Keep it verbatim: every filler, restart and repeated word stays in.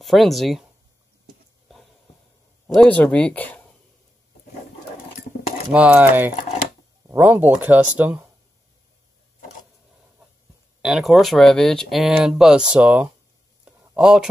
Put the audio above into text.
Frenzy, Laserbeak, my Rumble Custom, and of course Ravage and Buzzsaw, all.